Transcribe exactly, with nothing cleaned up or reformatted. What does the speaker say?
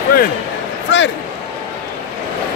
Freddie. Freddie.